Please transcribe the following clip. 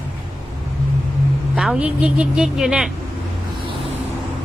เกายิกยิกยิกยิกอยู่เนี่ย